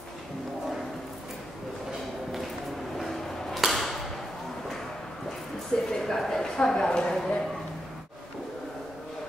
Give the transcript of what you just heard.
Let's see if they've got that tug out of there yet.